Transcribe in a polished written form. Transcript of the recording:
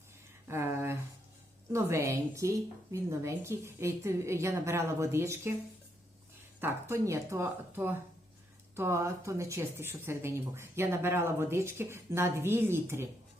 Новенький, він новенький. І я набирала водички. Так, то ні, то не чистий, що всередині був. Я набирала водички на 2 літри.